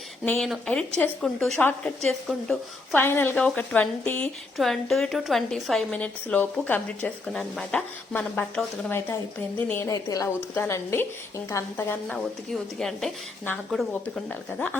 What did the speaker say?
నేను ఎడిట్ చేసుకుంటూ short cut చేసుకుంటూ ఫైనల్గా ఒక 20 to 25 minutes లోపు కంప్లీట్ చేసుకున్నాను అనమాట. మన బట్టలు ఉతకడం అయితే అయిపోయింది. నేనైతే ఇలా ఉతుకుతానండి. ఇంకా అంతకన్నా ఉతికి ఉతికి అంటే నాకు కూడా ఓపిక ఉండాలి కదా.